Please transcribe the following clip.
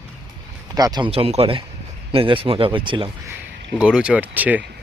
গা ছমছম করে, জাস্ট মজা করছিলাম। গরু চড়ছে।